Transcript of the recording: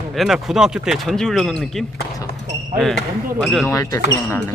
옛날 고등학교 때 전지훈련 온 느낌? 그쵸. 네, 완전 운동할 때 생각나는.